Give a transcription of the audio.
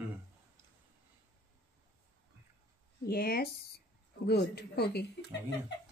Yes, good. Okay.